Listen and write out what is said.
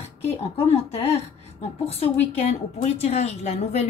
Marquez en commentaire, donc pour ce week-end ou pour les tirages de la nouvelle.